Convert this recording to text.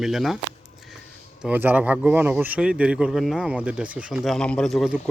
মিলে না। তো যারা ভাগ্যবান অবশ্যই দেরি করবেন না, আমাদের ডেসক্রিপশন দেওয়া নাম্বারে যোগাযোগ।